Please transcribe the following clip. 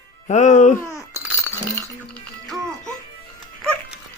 हो.